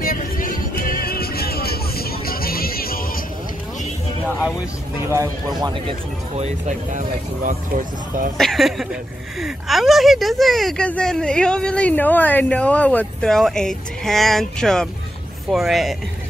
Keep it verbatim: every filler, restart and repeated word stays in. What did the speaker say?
Yeah, I wish Levi would want to get some toys like that, like to walk towards the stuff. I'm glad he doesn't, because then he'll really know I know I would throw a tantrum for it.